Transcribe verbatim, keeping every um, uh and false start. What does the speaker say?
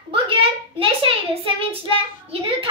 Bugün neşeyle, sevinçle yeni.